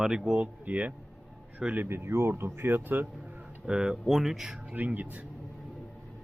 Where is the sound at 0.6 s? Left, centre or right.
Right.